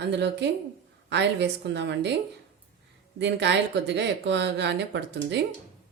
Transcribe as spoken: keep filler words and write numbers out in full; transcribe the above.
అందులోకి ఆయిల్ వేసుకుందామండి. దీనికి ఆయిల్ కొద్దిగా ఎక్కువగానే పడుతుంది.